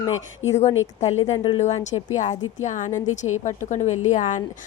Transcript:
ఇదిగో నీకు తల్లిదండ్రులు అని చెప్పి ఆదిత్య ఆనంది చేయి పట్టుకొని వెళ్ళి.